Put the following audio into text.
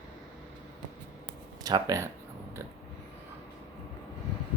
ชัดไหมฮะ